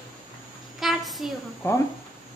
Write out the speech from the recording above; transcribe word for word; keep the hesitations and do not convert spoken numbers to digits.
Ricardo Silva. Como?